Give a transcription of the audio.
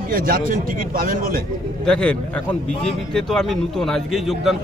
যাচ্ছেন, টিকিট পাবেন বলে? দেখেন, এখন বিজেপিতে তো আমি নতুন, আজকেই যোগদান।